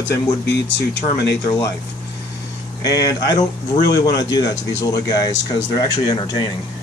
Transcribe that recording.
Them would be to terminate their life. And I don't really want to do that to these little guys because they're actually entertaining.